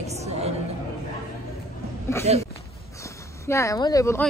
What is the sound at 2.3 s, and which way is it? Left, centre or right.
Speech, centre.